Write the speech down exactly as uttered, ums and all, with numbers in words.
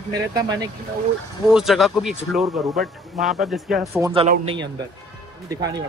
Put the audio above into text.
मेरा इतना मन है कि मैं वो वो उस जगह को भी एक्सप्लोर करूँ, बट वहाँ पर जैसे फ़ोन अलाउड नहीं है अंदर, दिखा नहीं।